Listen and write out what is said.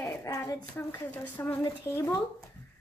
I've added some because there's some on the table.